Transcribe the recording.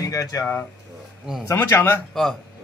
应该讲，怎么讲呢？啊。